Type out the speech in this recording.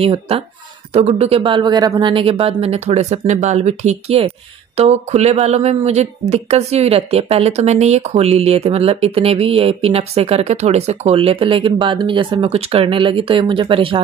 होता। तो गुड्डू के बाल वगैरह बनाने के बाद मैंने थोड़े से अपने बाल भी ठीक किए। तो खुले बालों में मुझे दिक्कत सी हुई रहती है। पहले तो मैंने ये खोल ही लिए थे, मतलब इतने भी ये पिनअप से करके थोड़े से खोल लिए थे, लेकिन बाद में जैसे मैं कुछ करने लगी तो ये मुझे परेशान।